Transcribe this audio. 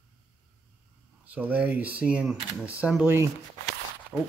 So there you see in an assembly. Oh,